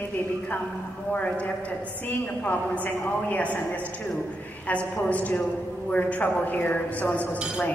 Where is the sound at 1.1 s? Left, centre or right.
Left.